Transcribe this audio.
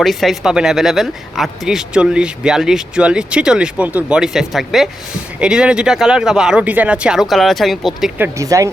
Body size পাবেন available 38, 40, 42, 44, 46 পর্যন্ত body size থাকবে। এই ডিজাইনের দুটা কালার, তারপর আরও ডিজাইন আছে, আরও কালার আছে। আমি প্রত্যেকটা ডিজাইন।